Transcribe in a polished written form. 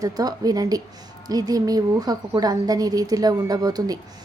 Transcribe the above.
వినండి. ఇది మీ ఊహకు కూడా అందని రీతిలో ఉండబోతుంది.